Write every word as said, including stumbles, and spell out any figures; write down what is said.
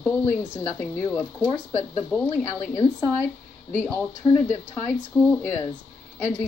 Bowling's nothing new, of course, but the bowling alley inside the alternative Tide School is. N B